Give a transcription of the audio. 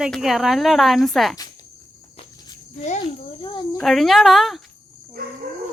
കയറാനല്ലേ dance കഴിഞ്ഞാടാ.